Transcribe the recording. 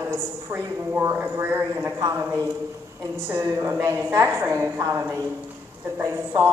This pre-war agrarian economy into a manufacturing economy that they thought.